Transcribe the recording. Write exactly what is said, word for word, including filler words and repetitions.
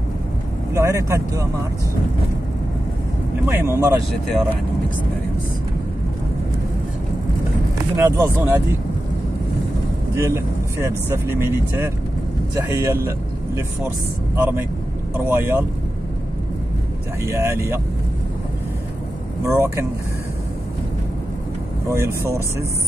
ولا غير يقادوها، ما عرفتش. المهم هما راه G T R عندهم expérience. إذا هاد la zone هادي ديال فيها بزاف les militaires. تحية les forces armées royales، تحية عالية، Moroccan Royal Forces.